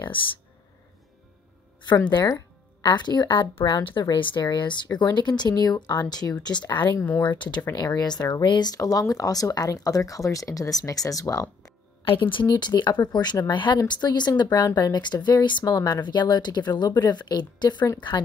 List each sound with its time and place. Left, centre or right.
2.2 s a woman's voice: left
7.2 s speech: left
7.7 s speech: left
8.7 s speech: left
12.0 s speech: left
13.7 s a woman's voice: left